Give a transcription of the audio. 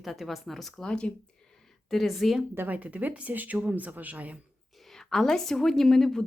Вітати вас на розкладі. Терези, давайте дивитися, що вам заважає. Але сьогодні ми не будемо.